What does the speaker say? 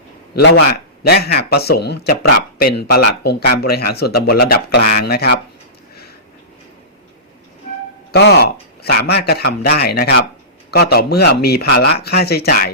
ระหว่างและหากประสงค์จะปรับเป็นปลัดองค์การบริหารส่วนตำบลระดับกลางนะครับ ก็สามารถกระทำได้นะครับ ก็ต่อเมื่อมีภาระค่าใช้จ่าย